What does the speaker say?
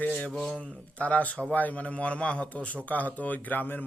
এবং তারা সবাই মানে মর্মাহত, শোকাহত ওই গ্রামের।